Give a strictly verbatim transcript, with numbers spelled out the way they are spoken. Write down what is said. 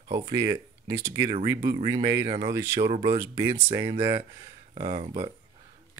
Hopefully it needs to get a reboot remade. I know the Chiodo brothers been saying that, uh, but.